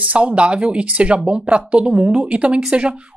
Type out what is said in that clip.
Saudável e que seja bom para todo mundo e também que seja